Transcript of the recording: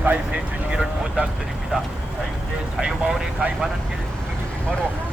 가입해 주시기를 부탁드립니다. 자유대 자유마을에 가입하는 길, 그 길이 바로.